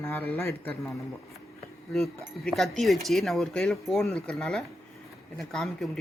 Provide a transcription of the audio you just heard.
நாரெல்லாம் எடுத்துடணும் நம்ம. இப்படி கத்தி வச்சு, நான் ஒரு கையில் ஃபோன் இருக்கிறனால எனக்கு காமிக்க முடியும்.